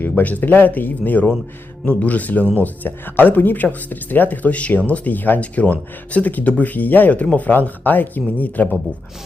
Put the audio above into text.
Як бачите, стріляєте, і в неї урон, ну, дуже сильно наноситься. Але по ній почав стріляти хтось ще, наносити гігантський урон. Все-таки добив її я і отримав ранг А, який мені треба був.